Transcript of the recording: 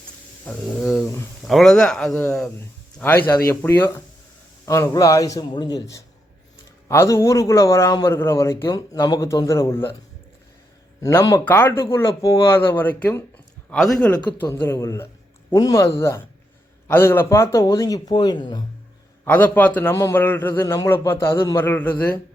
அது அவ்வளோதான். அது ஆயுசு, அது எப்படியோ அவனுக்குள்ளே ஆயுசு முடிஞ்சிருச்சு. அது ஊருக்குள்ளே வராமல் இருக்கிற வரைக்கும் நமக்கு தொந்தரவு இல்லை. நம்ம காட்டுக்குள்ளே போகாத வரைக்கும் அதுகளுக்கு தொந்தரவு இல்லை. உண்மை அதுதான். அதுகளை பார்த்தா ஒதுங்கி போயிடணும். அதை பார்த்து நம்ம மிரள்றது, நம்மளை பார்த்து அது மிரள்றது.